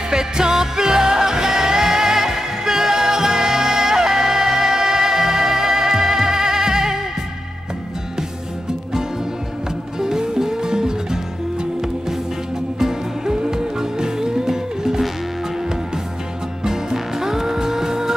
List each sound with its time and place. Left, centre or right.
0.1 s music: right
9.9 s music: right
12.7 s music: centre
16.6 s music: centre